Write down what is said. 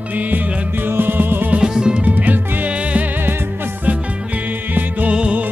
Mi gran Dios, el tiempo está cumplido.